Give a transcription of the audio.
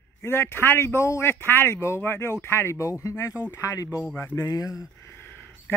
Is that Tidy Bowl? That's Tidy Bowl right there, old Tidy Bowl. That's old Tidy Bowl right there.